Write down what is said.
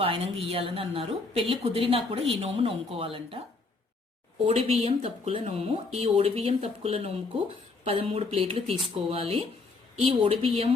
వాయనంగా ఇయ్యాలని అన్నారు. పెళ్లి కుదిరినా కూడా ఈ నోము నోముకోవాలంట. ఓడిబియ్యం తప్పుకుల నోము. ఈ ఓడిబియ్యం తప్పుకుల నోముకు 13 ప్లేట్లు తీసుకోవాలి. ఈ ఓడిబియ్యం